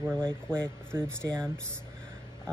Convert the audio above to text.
Were like WIC, food stamps.